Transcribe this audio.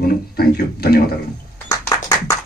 Thank you, ಧನ್ಯವಾದಗಳು.